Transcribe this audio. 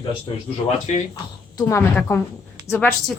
Widać to już dużo łatwiej. Tu mamy taką, zobaczcie.